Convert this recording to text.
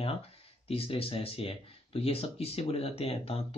यहाँ तीसरे स से है। तो ये सब किससे बोले जाते हैं? दांतों।